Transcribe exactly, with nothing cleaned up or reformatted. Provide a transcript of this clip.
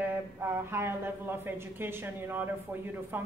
A higher level of education in order for you to function.